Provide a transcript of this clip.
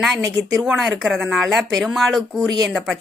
இன்னைக்கு திருவோணம் இருக்கிறதுனால பெருமாளுக்குரிய இந்த